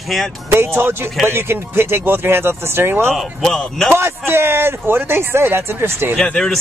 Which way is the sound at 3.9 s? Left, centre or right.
Right.